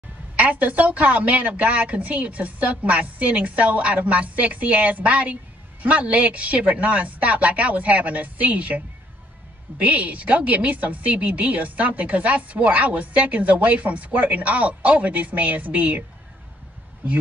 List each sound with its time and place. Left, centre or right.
0.4 s a woman's voice: right